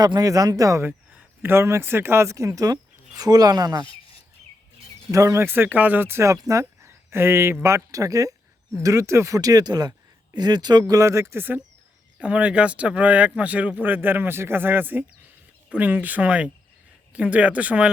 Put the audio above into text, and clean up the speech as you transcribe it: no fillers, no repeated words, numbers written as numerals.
আপনাকে জানতে হবে, ডরমেক্সের কাজ কিন্তু ফুল আনা না। ডরমেক্সের কাজ হচ্ছে আপনার এই বাটটাকে দ্রুত ফুটিয়ে তোলা। এই যে চোখগুলা দেখতেছেন, আমার এই গাছটা প্রায় 1 মাসের উপরে, 1.5 মাসের কাছাকাছি পুডিং সময়, কিন্তু এত সময়।